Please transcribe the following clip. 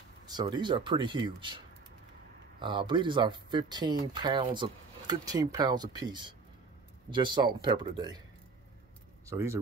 So these are pretty huge. I believe these are 15 pounds a piece. Just salt and pepper today. So these are